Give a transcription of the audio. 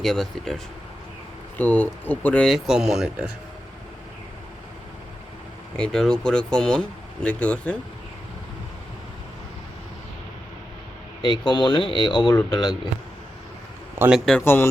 Capacitor. তো উপরে common, এটার উপরে কমন দেখতে পাচ্ছেন, এই কমনে এই ওভারলোডটা লাগবে। অনেকটার কমন।